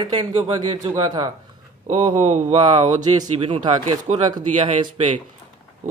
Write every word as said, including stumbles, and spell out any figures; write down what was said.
Train के ऊपर गिर चुका था। ओहो वाह, जेसीबी ने उठा के इसको रख दिया है इस पे।